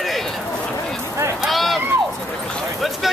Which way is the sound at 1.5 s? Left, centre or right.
Centre.